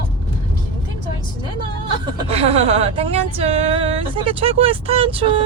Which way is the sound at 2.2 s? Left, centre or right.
Centre.